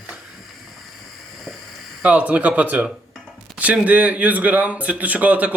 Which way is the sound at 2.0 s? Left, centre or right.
Right.